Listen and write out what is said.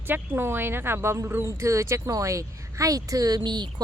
จักหน่อยนะคะบำรุงเธอจักหน่อย ให้เธอมี